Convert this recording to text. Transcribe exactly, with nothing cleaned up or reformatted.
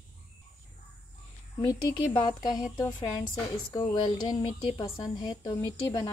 मिट्टी की बात कहें तो फ्रेंड्स, इसको वेल्डन मिट्टी पसंद है, तो मिट्टी बना।